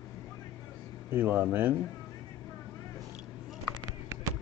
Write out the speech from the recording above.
Eli Manning.